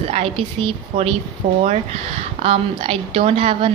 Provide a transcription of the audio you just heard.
IPC 44. I don't have a